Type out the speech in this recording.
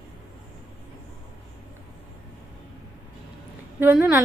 இது வந்து நல்லா